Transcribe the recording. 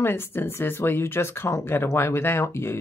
Instances where you just can't get away without using.